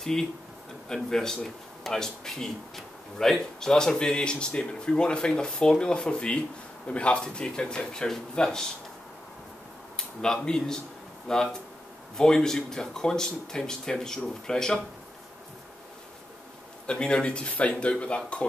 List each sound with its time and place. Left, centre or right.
0.0 s a man's voice: centre
9.9 s speech: centre
16.8 s speech: centre